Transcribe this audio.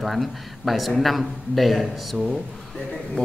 Toán bài số 5 đề số.